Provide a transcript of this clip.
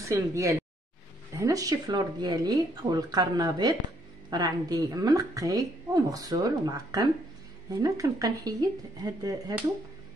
ديالي. هنا الشيفلور ديالي أو القرنبيط راه عندي منقي ومغسول ومعقم. هنا كنبقى نحيد هادو.